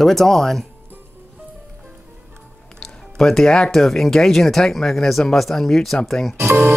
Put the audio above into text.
So it's on, but the act of engaging the tape mechanism must unmute something.